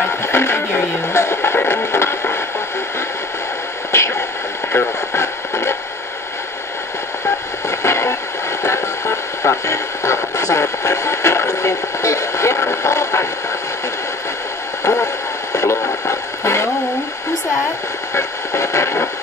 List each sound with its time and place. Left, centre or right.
0.2 s music: left
3.9 s radio: left
7.2 s radio: left
15.5 s radio: left
18.1 s a sound: left